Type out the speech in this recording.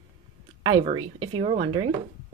Ivory, if you were wondering.